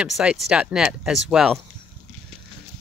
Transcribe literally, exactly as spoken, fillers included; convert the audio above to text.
Campsites dot net as well.